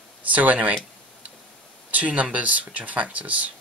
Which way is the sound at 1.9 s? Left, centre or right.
Right.